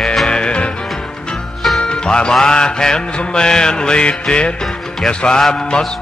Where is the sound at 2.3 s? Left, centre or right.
Centre.